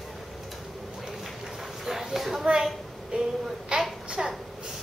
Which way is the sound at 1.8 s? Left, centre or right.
Centre.